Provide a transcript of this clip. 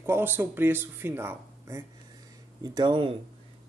Qual o seu preço final, né? Então,